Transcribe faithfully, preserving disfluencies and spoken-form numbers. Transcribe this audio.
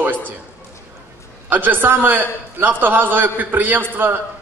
Адже саме нафтогазове підприємства.